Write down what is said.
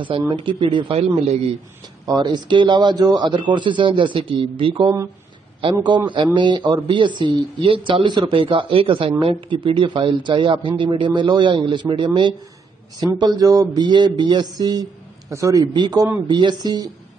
Assignment की PDF file मिलेगी। और इसके अलावा जो अदर कोर्सेज हैं जैसे कि BCom, MCom, MA और BSc, ये 40 रुपए का एक असाइनमेंट की PDF file, चाहे आप हिंदी मीडियम में लो या इंग्लिश मीडियम में। सिंपल जो BA, BSc, sorry BCom, BSc।